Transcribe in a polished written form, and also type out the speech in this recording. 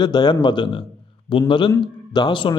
Dayanmadığını, bunların daha sonra.